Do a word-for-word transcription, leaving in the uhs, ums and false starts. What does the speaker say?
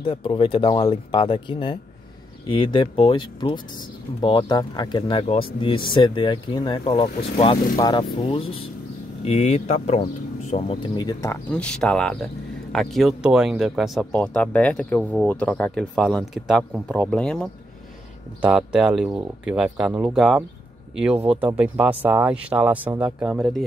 Aproveita e dá uma limpada aqui, né? E depois, pluft, bota aquele negócio de C D aqui, né? Coloca os quatro parafusos e tá pronto. Sua multimídia tá instalada. Aqui eu tô ainda com essa porta aberta, que eu vou trocar aquele falante que tá com problema. Tá até ali o que vai ficar no lugar. E eu vou também passar a instalação da câmera de